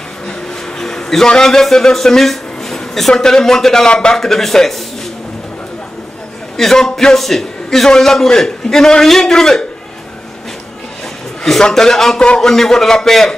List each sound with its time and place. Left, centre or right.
0.7 s a man's voice: centre
4.2 s a man's voice: centre
6.5 s a man's voice: centre
11.4 s a man's voice: centre